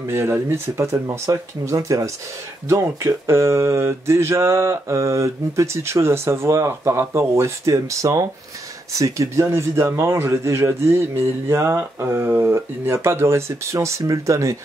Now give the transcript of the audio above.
Mais à la limite, c'est pas tellement ça qui nous intéresse. Donc, déjà, une petite chose à savoir par rapport au FTM100, c'est que bien évidemment, je l'ai déjà dit, mais il n'y a pas de réception simultanée.